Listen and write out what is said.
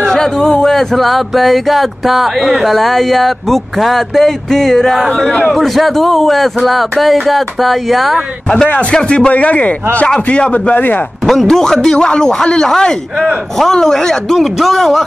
Bulshadu weeslabaygagta balaaya bukaaday tiira, bulshadu weeslabaygagta yaa. Hadday askartii baygage, shacabkii yaa badbaadiha? Banduuqadii wax lagu xalli lahay qoonla wixii adduunka joogaan waa.